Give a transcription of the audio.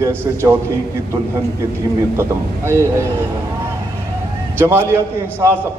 जैसे चौथी की दुल्हन के धीमे कदम। जमालियाती एहसास।